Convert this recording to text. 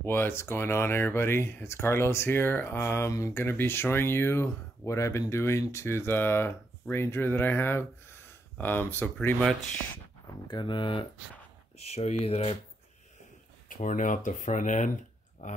What's going on, everybody? It's Carlos here. I'm gonna be showing you what I've been doing to the Ranger that I have. So pretty much I'm gonna show you that I've torn out the front end.